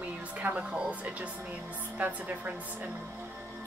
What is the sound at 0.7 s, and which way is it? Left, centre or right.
A woman's voice, right.